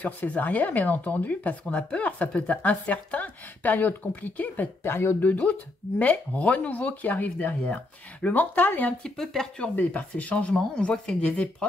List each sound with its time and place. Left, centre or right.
0.3 s speech: left
4.8 s speech: left
5.2 s speech: left
9.0 s speech: centre
9.8 s speech: left